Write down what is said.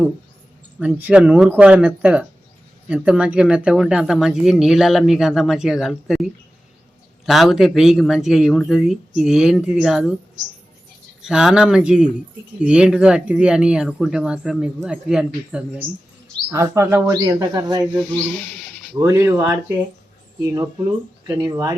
మంచిగా నూరుకోవాలి మెత్తగా. ఎంత మంచిగా మెత్తగా ఉంటే అంత మంచిది. నీళ్ళల్లో మీకు అంత మంచిగా కలుపుతుంది. తాగితే పెయికి మంచిగా ఇముడుతుంది. ఇది ఏంటిది కాదు, చాలా మంచిది ఇది. ఇది ఏంటిదో అట్టిది అని అనుకుంటే మాత్రం మీకు అట్టిది అనిపిస్తుంది. కానీ హాస్పిటల్కి పోతే ఎంత ఖర్చు అవుతుందో చూడు. గోళీలు వాడితే ఈ నొప్పులు ఇక్కడ నేను వాడి.